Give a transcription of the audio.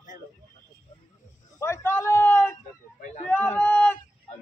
45, 46।